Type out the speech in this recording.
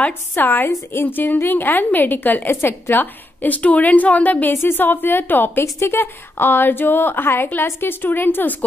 Arts, science, engineering and medical etcetera students on the basis of their topics, ठीक है। और जो higher class के students हैं उसको।